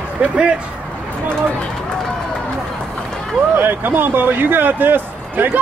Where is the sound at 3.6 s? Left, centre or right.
Right.